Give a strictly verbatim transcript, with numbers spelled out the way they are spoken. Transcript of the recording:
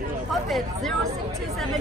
Puppet zero six two seven.